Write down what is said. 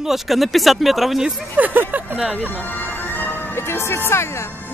Ножка на 50 метров вниз. Да, видно. Это специально.